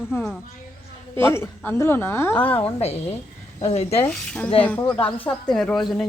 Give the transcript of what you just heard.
ఏది అందులోనా? ఉండయి. ఇదే రేపు రథసప్తమి రోజున.